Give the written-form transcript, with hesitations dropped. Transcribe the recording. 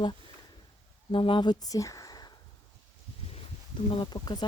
На лавочці. Думала показати.